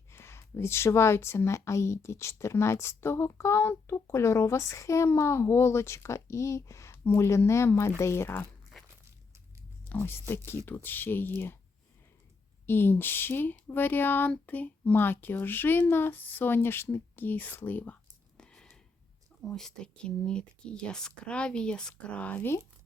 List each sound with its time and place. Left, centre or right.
0.1 s speech: left
9.9 s speech: left
12.6 s speech: left
18.3 s a sound: centre
19.4 s speech: centre